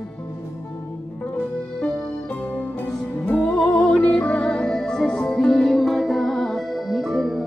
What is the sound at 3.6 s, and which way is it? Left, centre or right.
Music, centre.